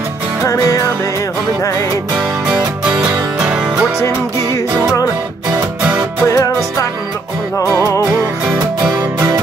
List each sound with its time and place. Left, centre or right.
0.4 s music: left
2.1 s music: centre
5.8 s music: centre
6.3 s music: left